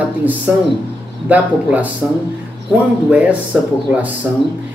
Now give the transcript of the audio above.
Atenção da população quando essa população